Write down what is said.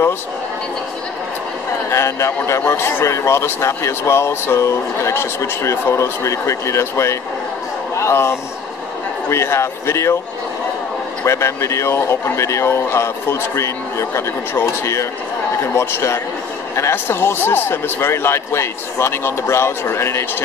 And that works really rather snappy as well, so you can actually switch through your photos really quickly this way. We have video, WebM video, open video, full screen. You've got your controls here. You can watch that. And as the whole system is very lightweight, running on the browser and in